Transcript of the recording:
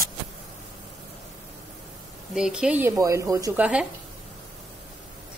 देखिए ये बॉयल हो चुका है।